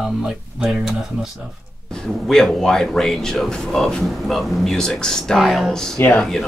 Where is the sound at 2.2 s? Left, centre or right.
Centre.